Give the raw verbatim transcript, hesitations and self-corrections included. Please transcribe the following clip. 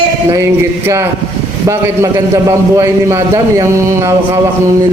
Nainggit ka. Bakit maganda ba ang buhay ni Madam? Yung hawak-hawak ng